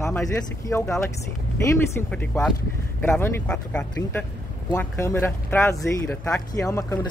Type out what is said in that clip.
Tá? Mas esse aqui é o Galaxy M54, gravando em 4K 30 com a câmera traseira, tá? Que é uma câmera